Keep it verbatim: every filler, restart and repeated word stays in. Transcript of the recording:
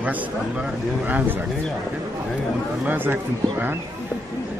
Was Allah im Koran sagt. Und Allah sagt im Koran,